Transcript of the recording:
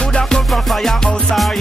Coulda come from firehouse or.